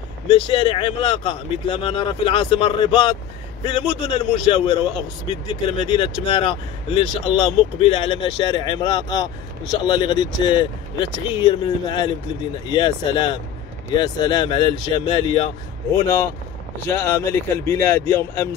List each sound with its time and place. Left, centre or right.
0.3 s a man's voice: left
16.8 s speech: centre